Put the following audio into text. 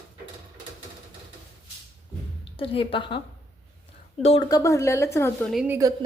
तर हे पहा, दोडका भरलेलाच राहतो नाही, निघत नाही.